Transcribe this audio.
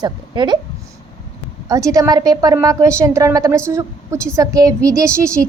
શકે. રેડી? હજી તમારે પેપરમાં ક્વેશ્ચન 3માં તમને શું શું પૂછી શકે? વિદેશી.